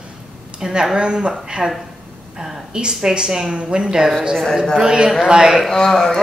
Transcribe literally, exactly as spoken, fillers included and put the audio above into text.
And that room had uh, east-facing windows, and it was brilliant light. Oh,